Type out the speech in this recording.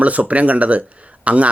സ്വപ്നം കണ്ടത് അങ്ങ്.